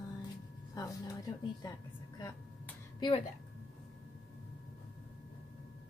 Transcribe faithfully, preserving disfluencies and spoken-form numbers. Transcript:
Oh, no, I don't need that because I've got... Be right back.